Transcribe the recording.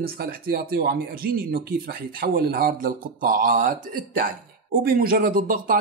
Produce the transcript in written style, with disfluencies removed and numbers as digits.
النسخة الاحتياطية وعم يأرجيني انه كيف رح يتحول ال hard للقطاعات التالية. وبمجرد الضغط.